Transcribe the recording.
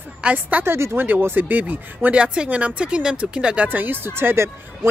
I started it when there was a baby. When I'm taking them to kindergarten, I used to tell them,